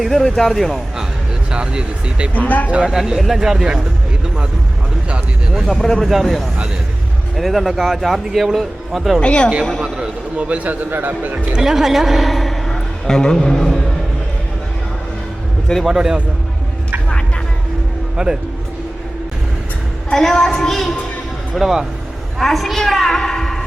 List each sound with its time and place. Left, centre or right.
0.0 s a woman's voice: centre
1.5 s speech: centre
2.5 s speech: left
2.9 s speech: centre
5.8 s a woman's voice: centre
9.2 s a woman's voice: left
10.0 s a man's voice: right
11.5 s a man's voice: centre
15.9 s speech: centre
18.2 s speech: centre
20.1 s a woman's voice: centre
21.5 s speech: centre
22.4 s a woman's voice: centre